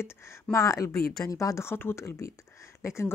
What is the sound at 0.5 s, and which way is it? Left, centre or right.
A woman's voice, left.